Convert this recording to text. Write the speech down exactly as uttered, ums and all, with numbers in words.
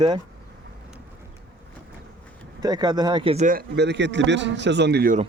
Tekrardan herkese bereketli bir sezon diliyorum.